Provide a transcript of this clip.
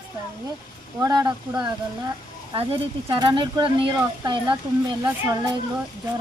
ಓಡಾಡೋಕೆ ಕೂಡ ಆಗಲ್ಲ. ಅದೇ ರೀತಿ ಚರಂಡಿ ಕೂಡ ನೀರು ಹೋಗ್ತಾ ಇಲ್ಲ. ತುಂಬ ಎಲ್ಲ ಸೊಳ್ಳೆಗಳು, ಜ್ವರ.